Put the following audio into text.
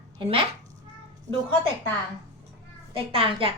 เห็นไหม ดูข้อแตกต่าง แตกต่างจาก